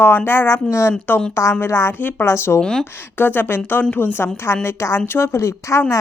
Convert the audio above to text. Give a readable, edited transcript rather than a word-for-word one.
รได้รับเงินตรงตามเวลาที่ประสงค์ ก็จะเป็นต้นทุนสำคัญในการช่วยผลิตข้าวนา